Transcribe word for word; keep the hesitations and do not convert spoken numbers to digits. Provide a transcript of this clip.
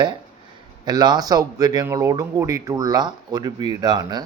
എല്ലാ സൗകര്യങ്ങളോടും കൂടിയിട്ടുള്ള ഒരു വീടാണ്.